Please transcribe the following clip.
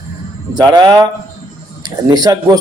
যারা নেশাগ্রস্ত।